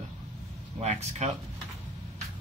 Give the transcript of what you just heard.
Wax cup.